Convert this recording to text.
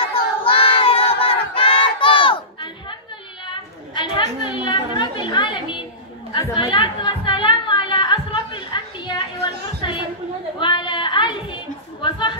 Warahmatullahi wabarakatuh. Alhamdulillah, alhamdulillahirabbil alamin. Assalatu wassalamu ala asrafil anbiya'i wal mursalin wa ala alihi wa.